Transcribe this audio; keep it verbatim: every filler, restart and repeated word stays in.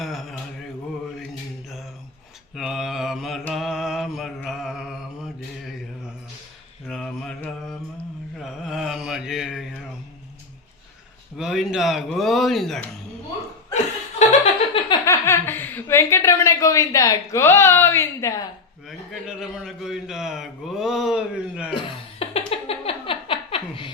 Hare Govinda Rama Rama Rama Jaya Rama Rama Rama Jaya Govinda Govinda. Venkataramana Govinda Govinda. Venkataramana Govinda Govinda.